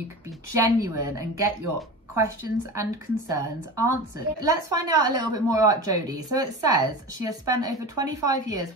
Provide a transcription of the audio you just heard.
You could be genuine and get your questions and concerns answered. Let's find out a little bit more about Jodie. So it says she has spent over 25 years